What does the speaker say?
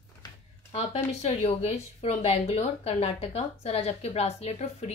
आप है mister Yogesh from Bangalore Karnataka. Sir आज आपके ब्रासलेट और फ्री।